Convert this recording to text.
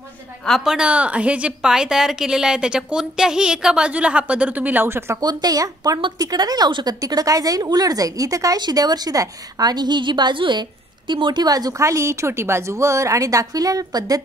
आपण हे जे पाय तयार केलेला आहे त्याच्या कोणत्याही एका बाजूला हा पदर तुम्ही लावू शकता, कोणत्याही, पण मग तिकडं नाही लावू शकत, तिकडं काय जाईल, उलट जाईल. इथं काय शिद्यावर शिदा आहे आणि ही जी बाजू आहे ती मोठी बाजू खाली, छोटी बाजू वर आणि दाखविलेल्या पद्धत.